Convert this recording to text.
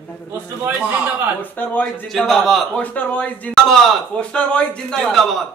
Poster boys जिंदाबाद। Poster boys जिंदाबाद। Poster boys जिंदाबाद। पोस्टर बॉयज जिंदाबाद। जिंदाबाद।